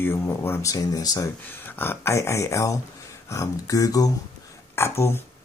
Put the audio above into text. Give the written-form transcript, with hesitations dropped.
You and what I'm seeing there. So AAL, Google, Apple.